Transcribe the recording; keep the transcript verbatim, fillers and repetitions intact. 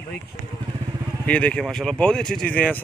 ये देखिए माशाल्लाह बहुत ही अच्छी चीज़ें हैं।